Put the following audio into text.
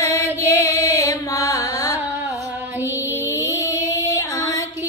गे माई। आँखि।